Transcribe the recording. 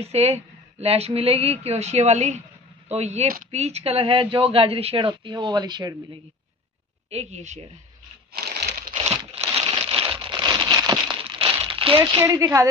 से लैश मिलेगी क्रोशिया वाली। तो ये पीच कलर है, जो गाजरी शेड होती है वो वाली शेड मिलेगी। एक ये शेड है, शेड ही दिखा।